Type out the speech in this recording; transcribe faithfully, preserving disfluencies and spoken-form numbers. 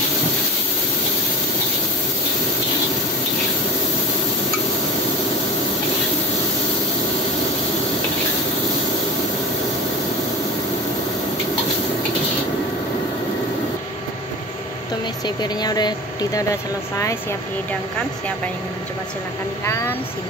Tumis cipirnya udah kita udah selesai, siap dihidangkan. Siapa yang ingin mencoba silakan dan.